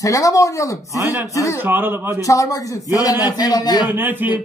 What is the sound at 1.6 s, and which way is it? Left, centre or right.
Speech, right.